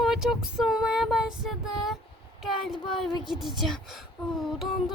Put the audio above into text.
Hava çok soğumaya başladı. Galiba eve gideceğim. Oo, dondu.